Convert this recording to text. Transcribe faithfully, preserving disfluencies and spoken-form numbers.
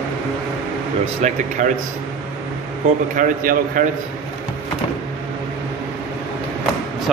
We have selected carrots, purple carrot, yellow carrot.